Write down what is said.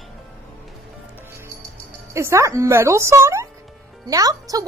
Is that Metal Sonic? Now to